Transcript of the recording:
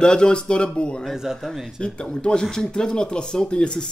É uma história boa, né? Exatamente. Então a gente entrando na atração tem esses.